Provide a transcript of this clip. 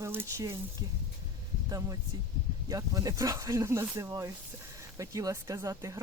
Величенькі. Там оці, як вони правильно називаються. Хотіла сказати.